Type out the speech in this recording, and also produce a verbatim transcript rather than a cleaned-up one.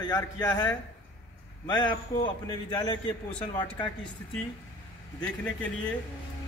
तैयार किया है। मैं आपको अपने विद्यालय के पोषण वाटिका की स्थिति देखने के लिए।